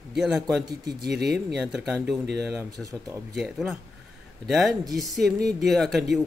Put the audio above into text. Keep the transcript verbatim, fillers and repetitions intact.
Dia adalah kuantiti jirim yang terkandung di dalam sesuatu objek tu lah. Dan jisim ni dia akan diukur.